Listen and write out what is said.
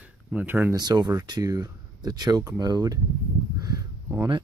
I'm going to turn this over to the choke mode on it.